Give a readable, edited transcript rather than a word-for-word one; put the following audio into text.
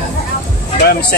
But I'm